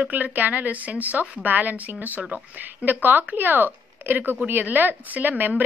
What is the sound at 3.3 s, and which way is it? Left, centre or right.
A woman's voice, right.